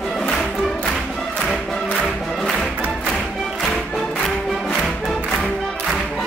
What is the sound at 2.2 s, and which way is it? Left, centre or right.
Music, centre.